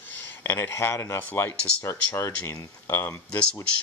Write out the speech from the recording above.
and it had enough light to start charging, this would